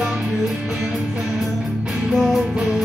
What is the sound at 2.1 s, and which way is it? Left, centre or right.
Music, centre.